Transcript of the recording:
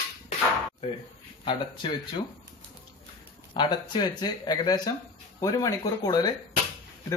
അടച്ചു വെച്ചു. അടച്ചു വെച്ച് ഏകദേശം 1 മണിക്കൂർ കൂടുതൽ ഇത്.